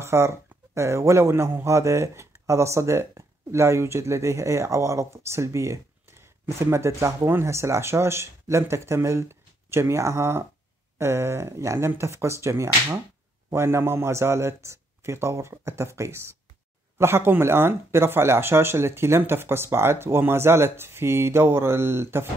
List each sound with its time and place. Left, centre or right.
0.0 s speech: right